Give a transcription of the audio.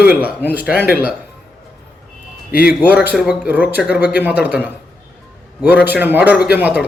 ಇಲ್ಲ, ಒಂದು ಸ್ಟ್ಯಾಂಡ್ ಇಲ್ಲ. ಈ ಗೋರಕ್ಷಕರ ಬಗ್ಗೆ ಮಾತಾಡ್ತಾನೆ, ಗೋರಕ್ಷಣೆ ಮಾಡೋರ ಬಗ್ಗೆ ಮಾತಾಡ್ತಾನೆ.